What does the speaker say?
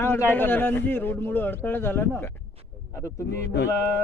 अडथळा झाला ना जी, रोडमुळे अडथळा झाला ना. आता तुम्ही मला.